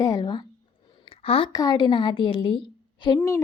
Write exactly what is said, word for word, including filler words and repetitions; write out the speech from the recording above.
ಅಲ್ವಾ? ಆ ಕಾಡಿನ ಹಾದಿಯಲ್ಲಿ ಹೆಣ್ಣಿನ.